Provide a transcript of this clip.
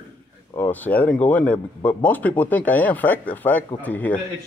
Oh, see, I didn't go in there, but most people think I am faculty here.